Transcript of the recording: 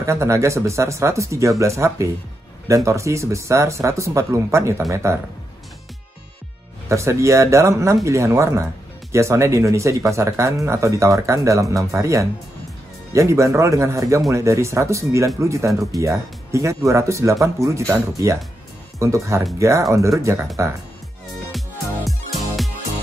Tenaga sebesar 113 HP dan torsi sebesar 144 Nm. Tersedia dalam 6 pilihan warna, Kia Sonet di Indonesia dipasarkan atau ditawarkan dalam 6 varian yang dibanderol dengan harga mulai dari 190 jutaan rupiah hingga 280 jutaan rupiah untuk harga on the road Jakarta.